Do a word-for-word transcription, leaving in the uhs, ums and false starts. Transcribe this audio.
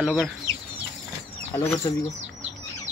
Hello कर, hello कर सभी को।